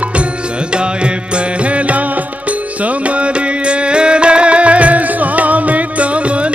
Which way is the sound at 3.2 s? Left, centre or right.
Right.